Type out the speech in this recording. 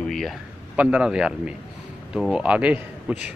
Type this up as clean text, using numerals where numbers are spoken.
हुई है 15 रियाल में। तो आगे कुछ।